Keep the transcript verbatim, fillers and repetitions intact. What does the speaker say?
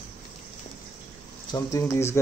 Something these guys.